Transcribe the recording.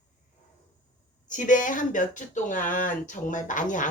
집에 한 몇 주 동안 정말 많이 안